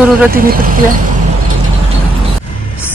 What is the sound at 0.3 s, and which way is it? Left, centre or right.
Speech, right.